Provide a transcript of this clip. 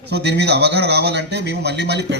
So దీని మీద అవగాహన రావాలంటే మేము మళ్ళీ మళ్ళీ.